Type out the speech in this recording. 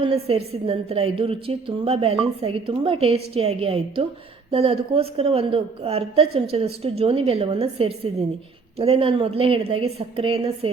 ಸೇರಿಸಿದ ನಂತರ ಇದು ರುಚಿ ತುಂಬ ಬ್ಯಾಲೆನ್ಸ್ ಆಗಿ ತುಂಬ ಟೇಸ್ಟಿಯಾಗಿ ಆಯಿತು. ನಾನು ಅದಕ್ಕೋಸ್ಕರ ಒಂದು ಅರ್ಧ ಚಮಚದಷ್ಟು ಜೋನಿ ಬೆಲ್ಲವನ್ನು ಸೇರಿಸಿದ್ದೀನಿ. ಅದೇ ನಾನು ಮೊದಲೇ ಹೇಳಿದಾಗೆ ಸಕ್ಕರೆಯನ್ನು.